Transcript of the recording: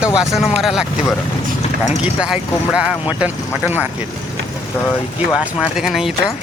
तर वासनं मरा लागते बरं, कारण की इथं आहे कोंबडा मटन मार्केट. तर इतकी वास मारते का नाही इथं.